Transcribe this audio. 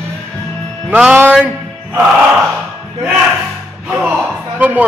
9. Yes! Come on! A little more.